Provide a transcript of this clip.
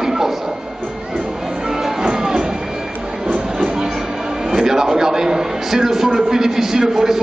Tripos. Et bien là, regardez, c'est le saut le plus difficile pour les